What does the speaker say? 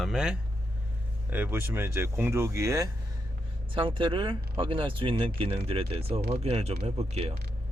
다음에 여기 보시면 이제 공조기의 상태를 확인할 수 있는 기능들에 대해서 확인을 좀 해볼게요.